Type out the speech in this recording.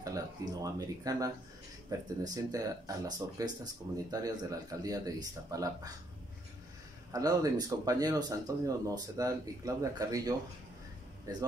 Latinoamericana, perteneciente a las orquestas comunitarias de la Alcaldía de Iztapalapa. Al lado de mis compañeros Antonio Nocedal y Claudia Carrillo, les